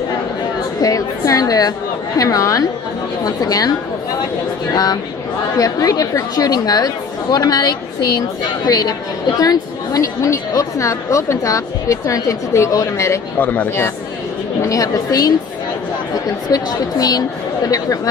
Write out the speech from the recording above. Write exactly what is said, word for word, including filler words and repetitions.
Okay, let's turn the camera on once again. Um, we have three different shooting modes: automatic, scenes, creative. It turns when when it opens up, opens up, it turns into the automatic. Automatic, Yeah. When you have the scenes, you can switch between the different modes.